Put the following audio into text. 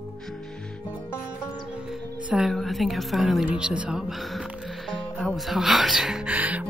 So I think I finally reached the top. That was hard.